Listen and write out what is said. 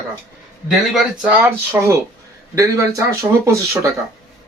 Delivery charge সহ 2500 টাকা।